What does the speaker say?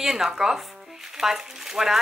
A knockoff, but what I